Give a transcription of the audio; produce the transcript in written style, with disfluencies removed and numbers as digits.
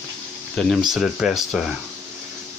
Dann nimmst du das Beste.